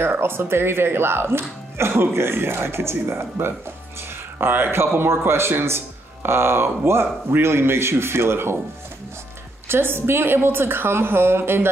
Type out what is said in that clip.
Are also very, very loud. Okay, yeah, I can see that. But all right, a couple more questions. What really makes you feel at home? Just being able to come home and